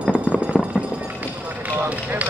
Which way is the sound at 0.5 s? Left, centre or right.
Centre.